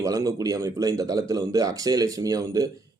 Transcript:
வழங்கக்கூடிய அமைப்பில் இந்த தளத்தில் வந்து அக்ஷயலட்சுமியாக வந்து